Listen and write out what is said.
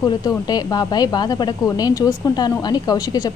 కూలుతూ ఉంటే బాబాయ్ బాధపడకు, నేను చూసుకుంటాను అని కౌశికి.